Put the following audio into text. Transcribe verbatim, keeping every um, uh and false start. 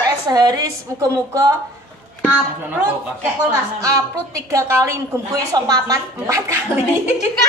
Sehari muga-muga upload kayak kulkas upload tiga kali, muga-muga iso papat empat kali.